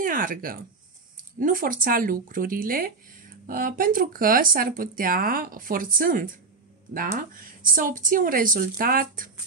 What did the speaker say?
Meargă. Nu forța lucrurile, pentru că s-ar putea, forțând, da, să obții un rezultat.